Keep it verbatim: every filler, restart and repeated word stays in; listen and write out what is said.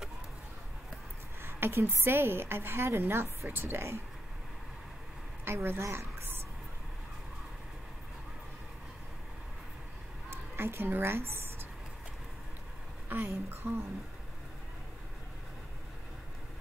I can say I've had enough for today. I relax. I can rest. I am calm.